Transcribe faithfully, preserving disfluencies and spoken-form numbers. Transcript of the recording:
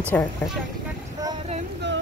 Center.